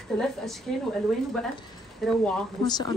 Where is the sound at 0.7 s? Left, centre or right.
Centre.